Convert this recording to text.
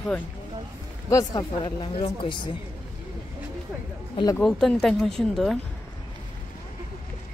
গজ কাপড় আল্লাহ, আমি রং কইছি। আল্লাহ, গৌতানি তাই সুন্দর।